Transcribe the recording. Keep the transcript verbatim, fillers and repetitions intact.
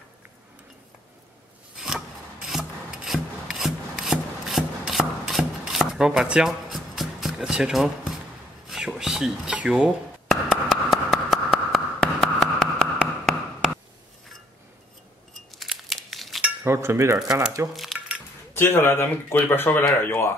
然后把姜给它切成小细条。然后准备点干辣椒。接下来咱们锅里边稍微来点油啊。